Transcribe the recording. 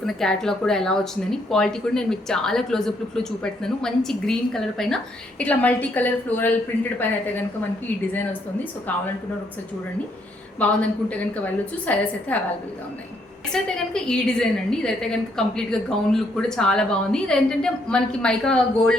Catalogue కూడా ఎలా వచ్చిందని, క్వాలిటీ కూడా నేను మీకు చాలా క్లోజప్ లుక్లో చూపెడుతున్నాను. మంచి గ్రీన్ కలర్ పైన ఇట్లా multi colour floral printed పైన అయితే కనుక మనకి ఈ డిజైన్ వస్తుంది. సో కావాలనుకున్నారు ఒకసారి చూడండి, బాగుందనుకుంటే కనుక వెళ్ళొచ్చు. సైజెస్ అయితే అవైలబుల్గా ఉన్నాయి. నెక్స్ట్ అయితే కనుక ఈ డిజైన్ అండి. ఇదైతే కనుక కంప్లీట్గా గౌన్ లుక్ కూడా చాలా బాగుంది. ఇదేంటంటే మనకి మైకా గోల్డ్.